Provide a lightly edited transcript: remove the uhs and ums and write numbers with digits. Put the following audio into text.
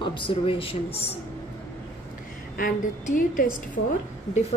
Observations. And the t-test for difference.